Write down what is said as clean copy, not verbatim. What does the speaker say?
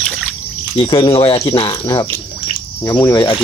อีกเครื่องหนึ่งเอาไว้อาทิตย์หน้านะครับ เดี๋ยวหมู่นี้ไว้อาทิตย์